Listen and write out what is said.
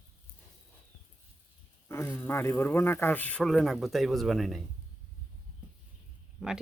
মাটি ভরবো না কার সরলে নাকবো তাই বুঝবা নাই। মাটি।